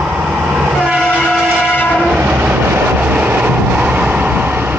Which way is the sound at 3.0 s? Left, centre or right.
Right.